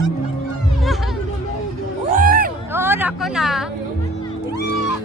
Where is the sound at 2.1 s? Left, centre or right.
Right.